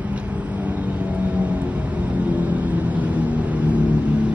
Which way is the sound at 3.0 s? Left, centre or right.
Right.